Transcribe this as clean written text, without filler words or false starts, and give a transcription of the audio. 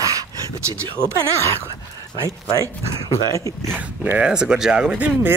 Vou te derrubar na água. Vai, vai, vai. É, você gosta de água, mas tem medo.